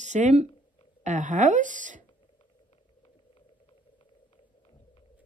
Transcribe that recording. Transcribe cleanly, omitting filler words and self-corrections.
Sim a house.